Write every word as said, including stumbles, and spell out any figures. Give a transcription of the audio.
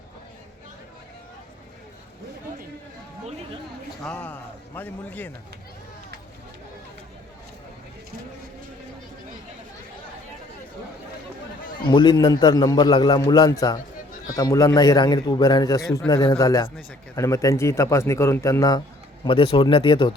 हा, माझी मुलगी आहे ना. मुलींनंतर नंबर लागला मुलांचा. आता मुलांनाही रांगेत उभे राहण्याच्या सूचना देण्यात आल्या आणि मग त्यांची तपासणी करून त्यांना मध्ये सोडण्यात येत होतं.